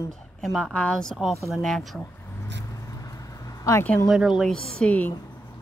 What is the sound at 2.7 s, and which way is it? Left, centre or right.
Vehicle, left.